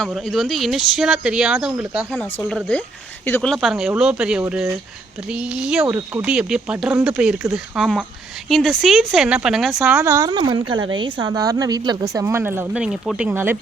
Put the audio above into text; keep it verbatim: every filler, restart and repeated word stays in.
வரும். இது வந்து இனிஷியலாக தெரியாதவங்களுக்காக நான் சொல்கிறது. இதுக்குள்ளே பாருங்கள், எவ்வளோ பெரிய ஒரு பெரிய ஒரு கொடி அப்படியே படர்ந்து போயிருக்குது. ஆமாம், இந்த சீட்ஸை என்ன பண்ணுங்கள், சாதாரண மண் கலவை, சாதாரண வீட்டில் இருக்க செம்மண்ணில் வந்து நீங்கள் போட்டிங்கனாலே.